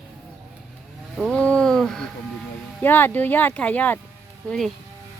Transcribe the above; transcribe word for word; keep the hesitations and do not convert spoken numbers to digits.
โอ้ ยอดดูยอดค่ะยอด ดูดิ